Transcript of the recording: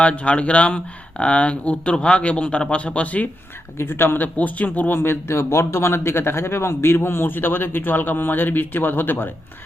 ঝাড়গ্রাম, উত্তরভাগ এবং তার পাশাপাশি কিছুটা আমাদের পশ্চিম পূর্ব বর্ধমানের দিকে দেখা যাবে এবং বীরভূম, মুর্শিদাবাদেও কিছু হালকা মাঝারি বৃষ্টিপাত হতে পারে।